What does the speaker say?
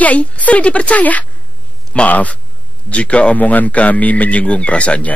Yai, sulit dipercaya. Maaf jika omongan kami menyinggung perasaannya.